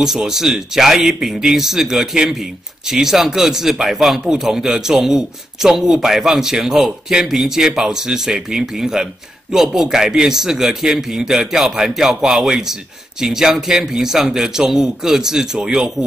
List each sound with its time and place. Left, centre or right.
0.0 s a man's voice: centre